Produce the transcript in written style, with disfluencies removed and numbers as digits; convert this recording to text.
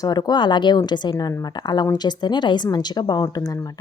వరకు అలాగే ఉంచేసేయండి అనమాట. అలా ఉంచేస్తేనే రైస్ మంచిగా బాగుంటుంది అనమాట.